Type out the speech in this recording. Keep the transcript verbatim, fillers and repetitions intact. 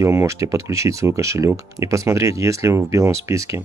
Вы можете подключить свой кошелек и посмотреть, если вы в белом списке.